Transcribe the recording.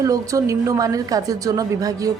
লোকজন নিম্নমানের কাজের জন্য বিভাগীয়।